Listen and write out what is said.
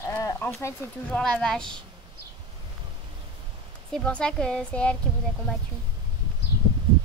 En fait, c'est toujours la vache. C'est pour ça que c'est elle qui vous a combattu.